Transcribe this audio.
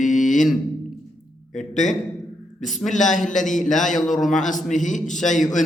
8. ബിസ്മില്ലാഹില്ലദി ലാ യളുറു മഅ ഇസ്മിഹി ശൈഉൻ.